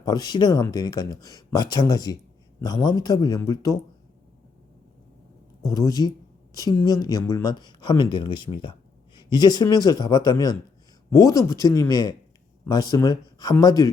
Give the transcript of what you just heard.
바로 실행을 하면 되니까요. 마찬가지 나무아미타불 염불도 오로지 칭명염불만 하면 되는 것입니다. 이제 설명서를 다 봤다면 모든 부처님의 말씀을 한마디로